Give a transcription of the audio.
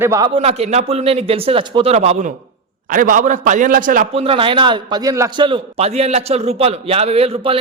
అరే బాబు నాకు ఎన్ని అప్పులు ఉన్నాయి నీకు తెలిసే చచ్చిపోతారా బాబు నువ్వు. అరే బాబు నాకు 15 లక్షలు అప్పు ఉందిరా నాయన, 15 లక్షలు, 15 లక్షల రూపాయలు, 50,000 రూపాయలు.